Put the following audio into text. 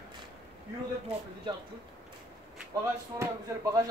Euro 4 muhabbeti cartçur. Bagaj sonra güzel bagaj.